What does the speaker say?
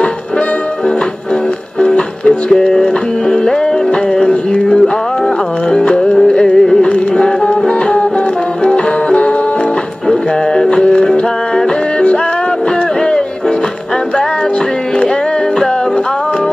It's getting late and you are underage. Look at the time, it's after 8, and that's the end of our.